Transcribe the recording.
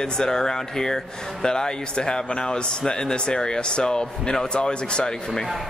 That are around here that I used to have when I was in this area. So, you know, it's always exciting for me.